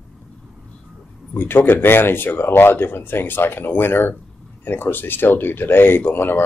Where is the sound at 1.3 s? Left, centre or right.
Left.